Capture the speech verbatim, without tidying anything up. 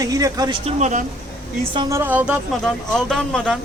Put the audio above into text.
Hile karıştırmadan, insanları aldatmadan, aldanmadan.